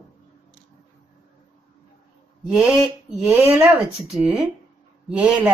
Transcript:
ஏல வச்சுட்டு ஏல.